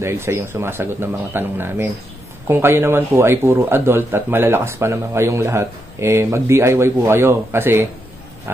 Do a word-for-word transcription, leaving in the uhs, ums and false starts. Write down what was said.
Dahil siya yung sumasagot ng mga tanong namin. Kung kayo naman po ay puro adult at malalakas pa naman kayong lahat, eh mag-D I Y po kayo kasi